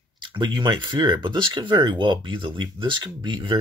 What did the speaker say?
But you might fear it. But this could very well be the leap. This could be very